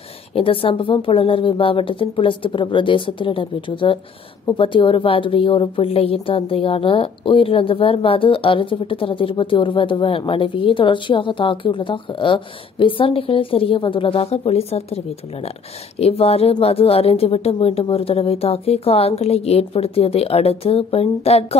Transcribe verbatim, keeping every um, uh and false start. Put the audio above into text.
இந்த சம்பவம் பொலன்னறுவை மாவட்டத்தின் புலஸ்திபுர பிரதேசத்தில் இடம்பெற்றது. முப்பத்தி ஒரு வயதுடைய ஒரு பிள்ளையின் தந்தையான உயிரிழந்தவர் மது அருந்துவிட்டு தனது இருபத்தி ஒரு வயது மனைவியை தொடர்ச்சியாக தாக்கியுள்ளதாக விசாரணைகளில் தெரிய வந்துள்ளதாக போலீசார் தெரிவித்துள்ளனர். இவ்வாறு மது அருந்திவிட்டு மீண்டும் ஒரு தடவை தாக்கி காயங்களை ஏற்படுத்தியதை அடுத்து பெண்.